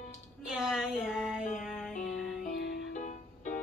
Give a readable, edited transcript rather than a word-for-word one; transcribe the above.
Yeah.